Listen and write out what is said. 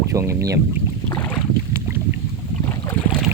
ช่วงเงียบๆ